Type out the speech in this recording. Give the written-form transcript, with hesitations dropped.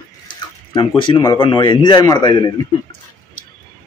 ನಮ್ಮ ಖುಷಿನೂ ಮಲ್ಕೊಂಡು ನೋಡಿ ಎಂಜಾಯ್ ಮಾಡ್ತಾ ಇದ್ದೀನಿ ಇದನ್ನು.